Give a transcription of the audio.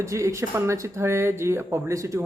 जी 150ची थाळी आहे, जी पब्लिसिटी.